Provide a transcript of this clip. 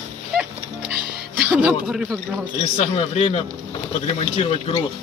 На порывах. И самое время подремонтировать грот.